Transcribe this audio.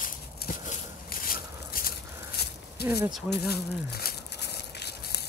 And it's way down there.